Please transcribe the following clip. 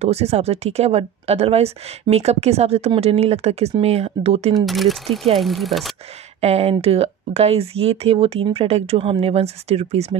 तो उस हिसाब से ठीक है, but otherwise makeup के हिसाब से तो मुझे नहीं लगता कि इसमें 2-3 लिपस्टिक ही आएंगी बस। एंड गाइज़ ये थे वो 3 प्रोडक्ट जो हमने 160 रुपीज़ में।